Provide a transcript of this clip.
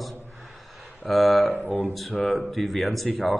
Und die werden sich auch